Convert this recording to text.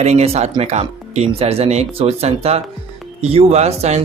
करेंगे साथ में काम। टीम सर्जन एक शोध संस्था युवा स्वयं।